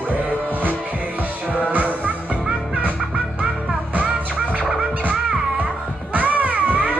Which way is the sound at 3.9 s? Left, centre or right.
Right.